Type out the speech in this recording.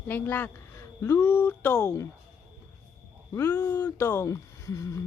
เร่งราก รูตง รูตง。